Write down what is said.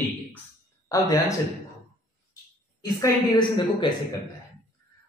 Dx। अब ध्यान से देखो, इसका इंटीग्रेशन देखो कैसे करना है।